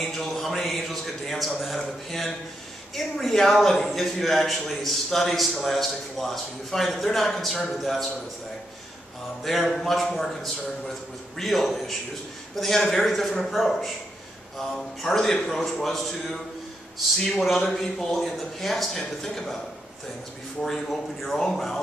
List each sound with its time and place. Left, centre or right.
0.0 s a man's voice: centre
9.4 s a man's voice: centre
20.6 s a man's voice: centre